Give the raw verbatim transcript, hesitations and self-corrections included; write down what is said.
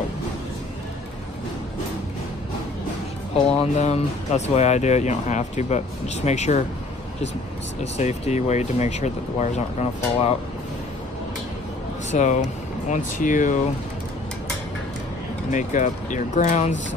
Pull on them. That's the way I do it. You don't have to, but just make sure, just a safety way to make sure that the wires aren't gonna fall out. So once you make up your grounds,